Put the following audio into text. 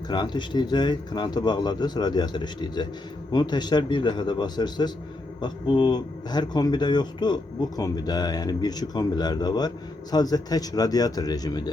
Krant işləyəcək, krantı bağladınız, radiator işləyəcək. Bunu təkrar bir dəfə də basırsınız. Bax, bu hər kombidə yoxdur, bu kombidə, yəni bir-iki kombilərdə var. Sadəcə tək radiator rejimidir.